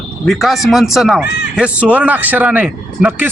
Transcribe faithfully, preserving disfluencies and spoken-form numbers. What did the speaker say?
विकास मंचचं नाव हे सुवर्णाक्षराने नक्कीच.